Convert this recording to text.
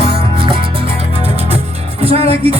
C'è la chitarra.